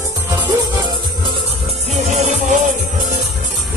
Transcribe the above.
Sigue, sigue, por favor.